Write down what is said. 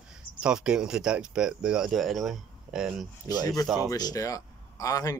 Tough game to predict, but we got to do it anyway. See, before we start, I think.